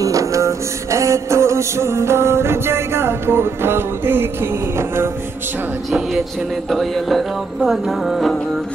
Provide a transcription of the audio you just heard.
না, এত সুন্দর জায়গা কোথাও দেখি না, সাজিয়েছেন দয়াল রব্বানা।